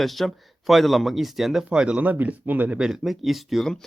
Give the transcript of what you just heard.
Paylaşacağım. Faydalanmak isteyen de faydalanabilir. Bunu da belirtmek istiyorum.